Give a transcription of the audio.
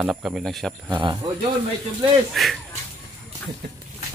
Hanap kami ng shop. Ha. Oh, John, may tubeless.